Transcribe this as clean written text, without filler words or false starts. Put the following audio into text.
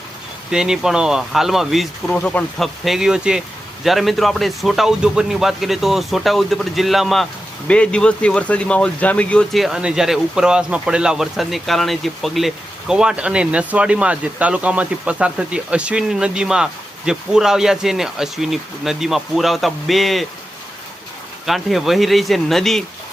તેની પણ હાલમાં વીજ પુરવઠો પણ ઠપ થઈ ગયો છે. જ્યારે મિત્રો, આપણે છોટાઉદેપુરની વાત કરીએ તો છોટાઉદેપુર જિલ્લામાં 2 દિવસથી વરસાદી માહોલ જામી ગયો છે અને જ્યારે ઉપરવાસમાં પડેલા વરસાદને કારણે જે પગલે કવાંટ અને નસવાડીમાં જે તાલુકામાંથી પસાર થતી અશ્વિની નદીમાં જે પૂર આવ્યા છે અને અશ્વિની નદીમાં પૂર આવતા બે કાંઠે વહી રહી છે નદી.